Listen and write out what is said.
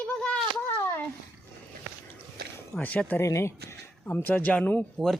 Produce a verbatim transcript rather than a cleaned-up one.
बघा आभाळ. अशा तऱ्हेने आमचा जानू वर.